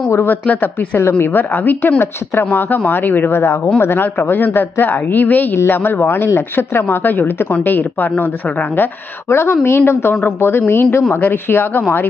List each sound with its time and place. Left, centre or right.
0.1 s a woman's voice: left